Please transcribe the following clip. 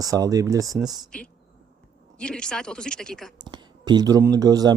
Sağlayabilirsiniz. Pil. 23 saat 33 dakika. Pil durumunu.